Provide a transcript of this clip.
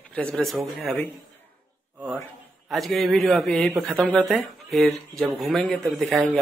Fresh व्रेश हो गए अभी। और आज का ये वीडियो आप यहीं पर ख़त्म करते हैं, फिर जब घूमेंगे तब दिखाएंगे।